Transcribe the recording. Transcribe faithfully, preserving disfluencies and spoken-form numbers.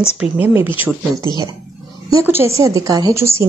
Premium में भी छूट मिलती है। यह कुछ ऐसे अधिकार हैं जो।